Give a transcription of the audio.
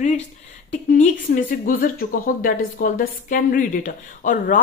Techniques में से गुजर चुका हो, that is called the secondary data. और रॉ।